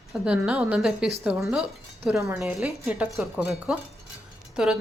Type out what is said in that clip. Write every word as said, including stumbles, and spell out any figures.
ಅದನ್ನು ಒಂದೊಂದೇ ಪೀಸ್ ತೊಗೊಂಡು ತುರಮಣೆಯಲ್ಲಿ ನೀಟಾಗಿ ತುರ್ಕೋಬೇಕು. ತುರಿದ.